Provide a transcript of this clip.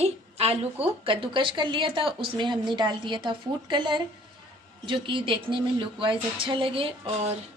आलू को कद्दूकस कर लिया था, उसमें हमने डाल दिया था फूड कलर, जो कि देखने में लुक वाइज अच्छा लगे। और।